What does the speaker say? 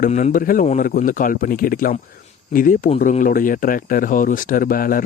நண்பர்கள் ஓனருக்கு வந்து கால் பண்ணி கேட்டுக்கலாம். இதே போன்று உங்களுடைய tractor, harvester, baler,